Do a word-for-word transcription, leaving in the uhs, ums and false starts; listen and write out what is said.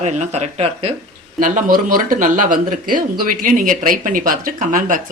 எல்லாம் கரெக்டாக இருக்குது. நல்லா மொறு மொருட்டு நல்லா வந்திருக்கு. உங்கள் வீட்லேயும் நீங்கள் ட்ரை பண்ணி பார்த்துட்டு கமெண்ட் பாக்ஸ்.